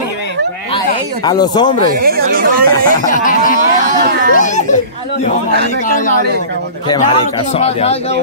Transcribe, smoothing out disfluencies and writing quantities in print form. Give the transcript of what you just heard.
A ellos. A los hombres. Qué marica soy.